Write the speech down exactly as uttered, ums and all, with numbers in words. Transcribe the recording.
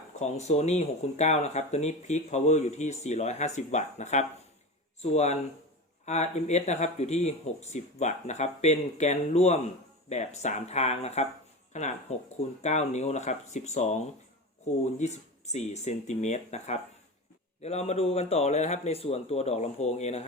ของ Sony หกคูณเก้า นะครับ ตัวนี้ Peak Power อยู่ที่ สี่ร้อยห้าสิบ วัตต์นะครับ ส่วน RMS นะครับอยู่ที่ หกสิบ วัตต์นะครับ เป็นแกนร่วมแบบ สาม ทางนะครับ ขนาดหกคูณเก้า นิ้วนะครับ สิบสองคูณยี่สิบสี่เซนติเมตรนะครับ เดี๋ยวเรามาดูกันต่อเลยนะครับในส่วนตัวดอกลำโพงเองนะค